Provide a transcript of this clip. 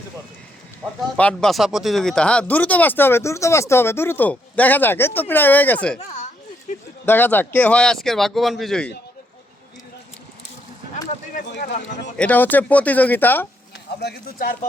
পাট বাছা প্রতিযোগিতা। হ্যাঁ, দ্রুত বাঁচতে হবে, দ্রুত বাঁচতে হবে, দ্রুত। দেখা যাক, এই তো প্রায় হয়ে গেছে। দেখা যাক কে হয় আজকের ভাগ্যবান বিজয়ী। এটা হচ্ছে প্রতিযোগিতা। আমরা কিন্তু 4।